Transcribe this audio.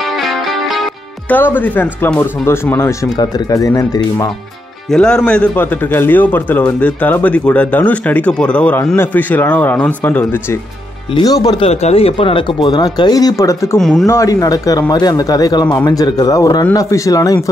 தளபதி ஃபேன்ஸ்க்கெலாம் ஒரு சந்தோஷமான விஷயம் காத்திருக்கு. அது என்னன்னு தெரியுமா? எல்லாருமே எதிர்பார்த்துட்டு இருக்க லியோ படத்தில் வந்து தளபதி கூட தனுஷ் நடிக்க போகிறதா ஒரு அன்அஃபிஷியலான ஒரு அனௌன்ஸ்மெண்ட் வந்துச்சு. லியோ படத்தோட கதை எப்போ நடக்க போகுதுன்னா, கைதி படத்துக்கு முன்னாடி நடக்கிற மாதிரி அந்த கதைக்களம் அமைஞ்சிருக்கிறதா ஒரு அன்அஃபிஷியலான.